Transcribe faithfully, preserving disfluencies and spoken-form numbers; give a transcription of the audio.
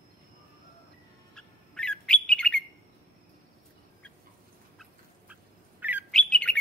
(no speech)